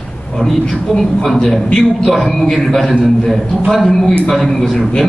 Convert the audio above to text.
아니 주권국가인데 미국도 핵무기를 가졌는데 북한 핵무기 가지는 것을 왜